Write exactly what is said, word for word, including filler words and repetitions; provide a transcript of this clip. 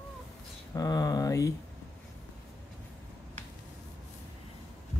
はーい。